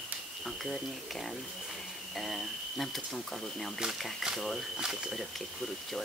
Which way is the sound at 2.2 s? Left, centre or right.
Centre.